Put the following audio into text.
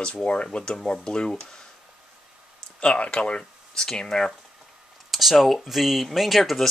War with the more blue color scheme there. So the main character of this